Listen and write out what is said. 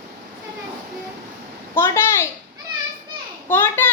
কটায়? কটায়?